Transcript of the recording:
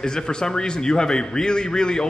Is if for some reason you have a really, really